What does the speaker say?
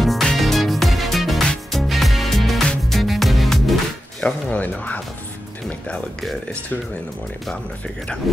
I don't really know how to make that look good. It's too early in the morning, but I'm going to figure it out.